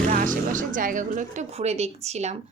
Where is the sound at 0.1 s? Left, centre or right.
Right.